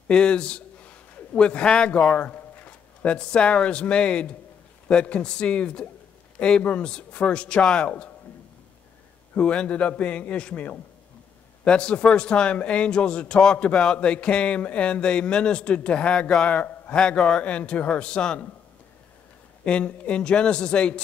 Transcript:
Is with Hagar, that Sarah's maid that conceived Abram's first child, who ended up being Ishmael. That's the first time angels are talked about. They came and they ministered to Hagar and to her son. In Genesis 18,